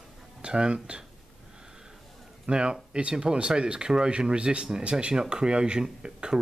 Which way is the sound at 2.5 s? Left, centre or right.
Centre.